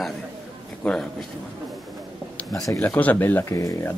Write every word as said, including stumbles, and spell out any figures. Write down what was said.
E quella è la questione. Ma sai, la cosa bella che